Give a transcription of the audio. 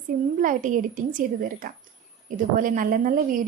സിമ്പിളായിട്ട് ഈ എഡിറ്റിംഗ് ചെയ്ത് തീർക്കാം. ഇതുപോലെ നല്ല നല്ല വീഡിയോ.